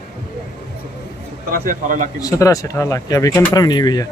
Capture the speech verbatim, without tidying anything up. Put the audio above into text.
सत्रह से अठारह लाख के। सत्रह से अठारह लाख की, अभी कंफर्म नहीं हुई है।